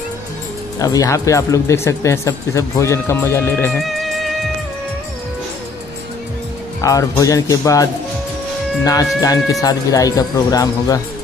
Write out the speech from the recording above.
अब यहाँ पे आप लोग देख सकते हैं सब के सब भोजन का मजा ले रहे हैं और भोजन के बाद नाच गान के साथ विदाई का प्रोग्राम होगा।